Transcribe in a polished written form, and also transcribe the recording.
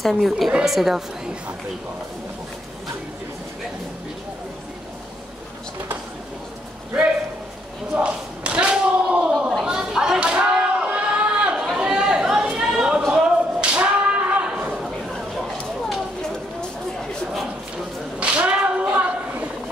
SMU 8 Oceda 5.